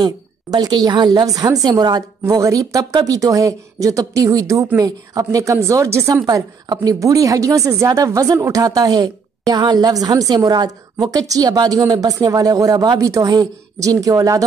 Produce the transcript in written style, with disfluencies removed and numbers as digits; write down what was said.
बल्कि यहाँ लफ्ज़ हम से मुराद वो गरीब तबका भी तो है जो तपती हुई धूप में अपने कमज़ोर जिस्म पर अपनी बूढ़ी हड्डियों से ज़्यादा वज़न उठाता है। यहाँ लफ्ज़ हम से मुराद वो कच्ची आबादियों में बसने वाले गुरबा भी तो हैं जिनकी औलादों।